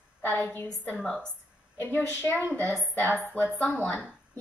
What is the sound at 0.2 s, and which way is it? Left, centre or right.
Speech, left.